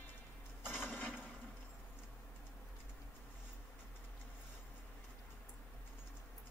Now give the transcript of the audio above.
(no speech)